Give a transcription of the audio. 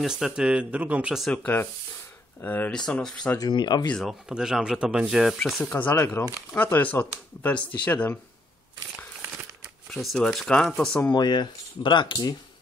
Niestety drugą przesyłkę listonosz wsadził mi awizo. Podejrzewam, że to będzie przesyłka z Allegro, a to jest od wersji 7. Przesyłeczka. To są moje braki.